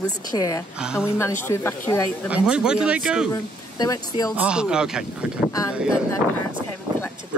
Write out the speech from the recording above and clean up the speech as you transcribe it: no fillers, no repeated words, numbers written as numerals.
Was clear, and we managed to evacuate them. And where do they go? They went to the old school. Okay. And then their parents came and collected them.